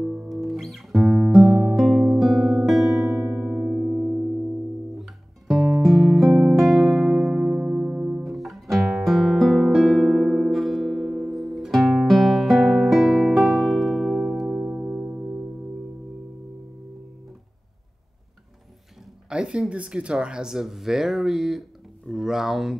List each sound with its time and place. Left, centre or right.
0.0 s guitar: centre
0.4 s guitar: centre
3.3 s music: right
5.5 s music: centre
8.2 s music: centre
14.6 s music: right
19.2 s a sound: centre
19.7 s speech: centre